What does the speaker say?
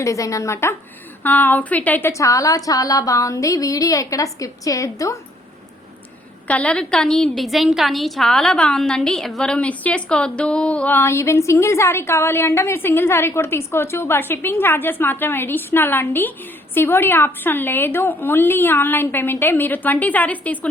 Design అనమాట. Outfit అయితే చాలా చాలా బాగుంది. వీడియో ఎక్కడ స్కిప్ చేయొద్దు. కలర్ కానీ డిజైన్ కానీ చాలా బాగుందండి. ఎవ్వరు మిస్ చేసుకోవద్దు. ఈవెన్ సింగిల్ శారీ కావాలి అంటే మీరు సింగిల్ శారీ కూడా తీసుకోవచ్చు. But shipping charges మాత్రం అడిషనల్ అండి. సిఓడి ఆప్షన్ లేదు, ఓన్లీ ఆన్లైన్ పేమెంటే. మీరు 20 శారీస్ తీసుకుంటే.